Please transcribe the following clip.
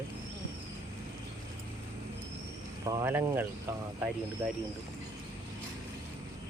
പാലങ്ങൾ. ആ, കാര്യമുണ്ട് കാര്യമുണ്ട്.